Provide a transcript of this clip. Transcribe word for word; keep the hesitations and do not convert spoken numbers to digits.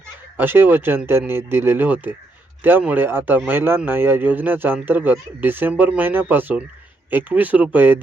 असे वचन त्यांनी दिलेले होते. त्यामुळे आता महिलांना या योजनेच्या अंतर्गत डिसेंबर महिन्यापासून एकवीस रुपये.